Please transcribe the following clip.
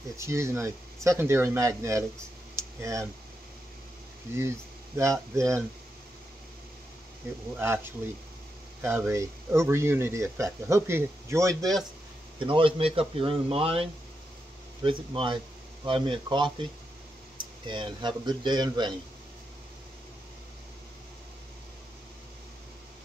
It's using a secondary magnetics, and if you use that, then it will actually have a overunity effect. I hope you enjoyed this. You can always make up your own mind. Visit my Buy Me a Coffee, and have a good day in vain.